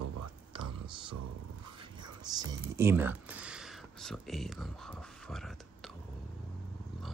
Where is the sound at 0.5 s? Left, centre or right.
Centre.